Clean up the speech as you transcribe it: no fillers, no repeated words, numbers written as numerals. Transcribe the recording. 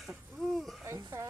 Are you crying?